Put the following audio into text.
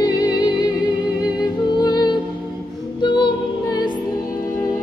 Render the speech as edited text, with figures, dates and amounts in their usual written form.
Dumnezeu.